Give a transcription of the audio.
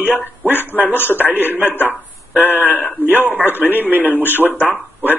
وفق ما نصت عليه المادة 184 من المسودة. وهذا.